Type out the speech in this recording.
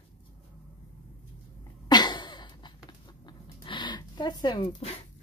That's some.